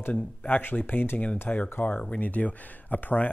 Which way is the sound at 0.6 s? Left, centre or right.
Left.